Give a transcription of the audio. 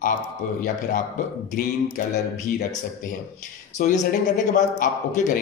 आप या फिर आप ग्रीन कलर भी रख सकते हैं। सो ये सेटिंग करने के बाद आप ओके करेंगे।